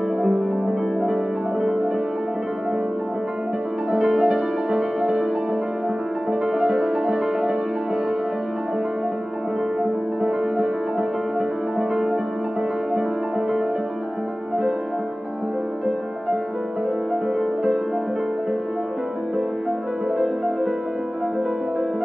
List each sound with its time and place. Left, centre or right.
0.2 s music: centre
1.6 s music: right
4.2 s music: right
6.4 s music: right
9.8 s music: right
20.2 s music: right